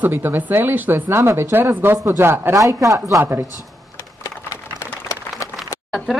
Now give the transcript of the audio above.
Osobito veseli što je s nama večeras gospođa Rajka Zlatarić.